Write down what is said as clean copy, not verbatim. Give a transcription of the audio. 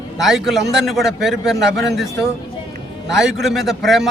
నాయకులందరినీ కూడా పేరు పేరున అభినందిస్తూ, నాయకుడి మీద ప్రేమ.